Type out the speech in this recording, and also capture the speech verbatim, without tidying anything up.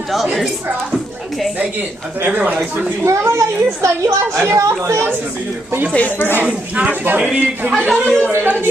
Dollars. Okay. Megan, everyone likes Remember I got you your Snuggie last year, Austin? But you paid for it. Katie, Katie, I got you.